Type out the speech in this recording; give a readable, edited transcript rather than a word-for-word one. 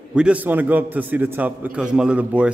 We just want to go up to see the top because my little boy